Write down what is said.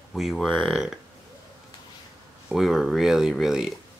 We were really, really